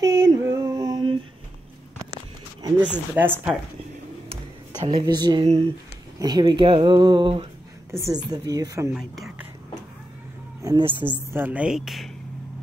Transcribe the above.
Living room. And this is the best part. Television. And here we go. This is the view from my deck. And this is the lake.